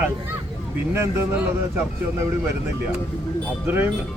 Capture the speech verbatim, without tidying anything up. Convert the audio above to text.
പിന്നെ എന്തെന്നുള്ളത് ചർച്ചയൊന്നും എവിടെയും വരുന്നില്ല. അത്രയും.